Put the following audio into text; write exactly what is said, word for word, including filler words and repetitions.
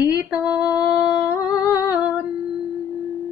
ตน